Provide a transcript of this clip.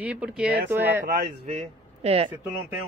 Desce lá Porque tu é. atrás, vê. É. Se tu não tem.